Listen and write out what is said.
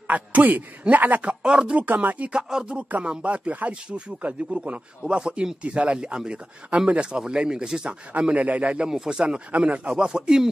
A to yen ne Ala ka ordre kama, i ka ordre kama, n b'a to yen. Hali sufiw ka zikuru kɔnɔ, u b'a fɔ imtisala li amrika. An bɛna astaghfirullahi min kɛ sisan, an bɛna la ilaha illa mun fɔ sisan nɔ, an bɛna, a b'a fɔ.